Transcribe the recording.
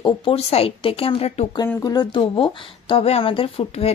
ওপর সাইড থেকে আমরা টোকেনগুলো দেবো, তবে আমাদের ফুটওয়্যার।